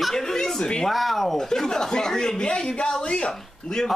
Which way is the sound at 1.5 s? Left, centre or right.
Centre.